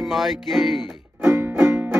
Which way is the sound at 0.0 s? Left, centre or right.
Centre.